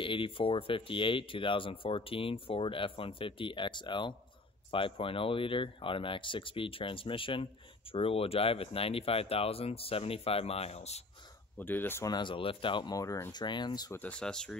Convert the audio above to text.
8458 2014 Ford F-150 XL 5.0 liter automatic 6-speed transmission. It's rear wheel drive with 95,075 miles. We'll do this one as a lift out motor and trans with accessories.